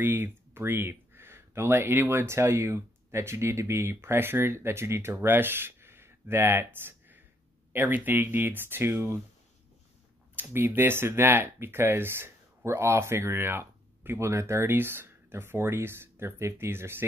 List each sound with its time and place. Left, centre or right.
0.0 s speech: right
10.3 s speech: right